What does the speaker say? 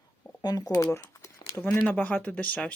OnColor, то вони набагато дешевші.